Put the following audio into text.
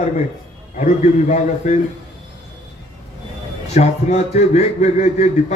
Department, आरोग्य विभाग असेल, शासनाचे वेगवेगळे जे डिपार्टमेंट.